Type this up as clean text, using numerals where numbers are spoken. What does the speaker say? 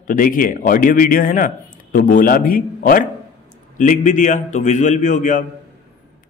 तो देखिए audio video है ना, तो बोला भी और लिख भी दिया, तो विजुअल भी हो गया।